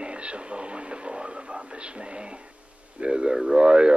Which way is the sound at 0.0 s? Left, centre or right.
Right.